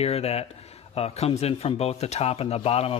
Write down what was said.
Here that comes in from both the top and the bottom of